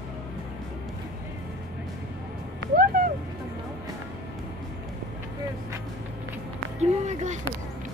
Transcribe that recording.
Woohoo! Give me my glasses.